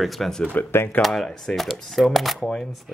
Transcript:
Expensive, but thank God I saved up so many coins.